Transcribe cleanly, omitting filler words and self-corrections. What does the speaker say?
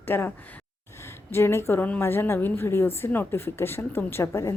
करा, जेणेकरून माझ्या नवीन व्हिडिओचे नोटिफिकेशन तुमच्यापर्यंत.